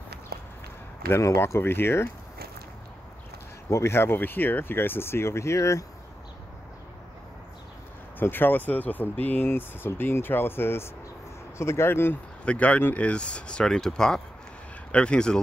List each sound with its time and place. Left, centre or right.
1.2 s speech: left
1.6 s speech: left
3.7 s speech: left
8.2 s speech: left
12.4 s speech: centre